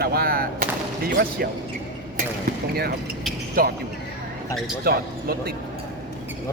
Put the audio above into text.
แต่ว่าดีว่าเฉียว ตรงเนี้ยครับ จอดอยู่ ใครรถ จอดรถติด